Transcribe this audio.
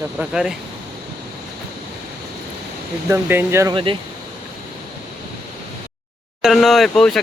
अशा प्रकारे एकदम डेंजरमध्ये. मित्रांनो, हे पाहू शकता.